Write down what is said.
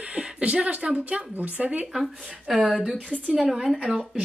J'ai racheté un bouquin, vous le savez, hein, de Christina Lauren. Alors,